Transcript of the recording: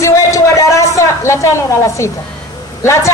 Wetu wa darasa la tano na la sita. La.